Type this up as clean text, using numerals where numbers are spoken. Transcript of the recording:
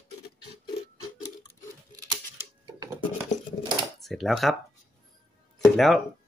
เสร็จแล้วครับ เสร็จแล้ว